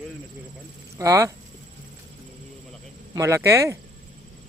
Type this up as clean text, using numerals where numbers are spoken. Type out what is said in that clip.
Ah? Malaki?